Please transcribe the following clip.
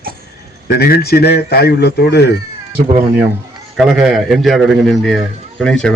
இந்த நிகழ்ச்சியிலே தாய் உள்ளத்தோடு சுப்பிரமணியம் கழக எம்ஜிஆர் இளைஞரணியினுடைய துணை செயலாளர்.